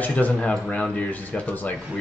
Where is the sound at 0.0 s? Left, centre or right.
Centre.